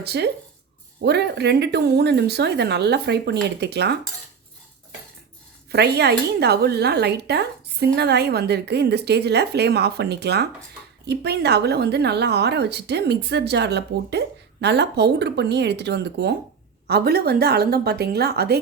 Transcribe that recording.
வச்சு ஒரு 2 to 3 நிமிஷம் இதை நல்லா ஃப்ரை பண்ணி எடுத்துக்கலாம். ஃப்ரை ஆகி இந்த அவல்லாம் லைட்டாக சின்னதாகி வந்திருக்கு. இந்த ஸ்டேஜில் ஃப்ளேம் ஆஃப் பண்ணிக்கலாம். இப்போ இந்த அவலை வந்து நல்லா ஆற வச்சுட்டு மிக்சர் ஜாரில் போட்டு நல்லா பவுட்ரு பண்ணி எடுத்துகிட்டு வந்துக்குவோம். அவலை வந்து அளந்தோம் பார்த்தீங்களா, அதே